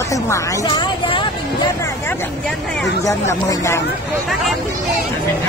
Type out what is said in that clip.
Thương mại. Giá bình dân là giá bình dân thôi ạ. Bình dân là 10.000. Các em thiếu nhi.